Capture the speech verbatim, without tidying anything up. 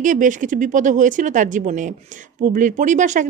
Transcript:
গিয়ে বেশ কিছু বিপদও হয়েছিল তার জীবনে। বুবলির পরিবার।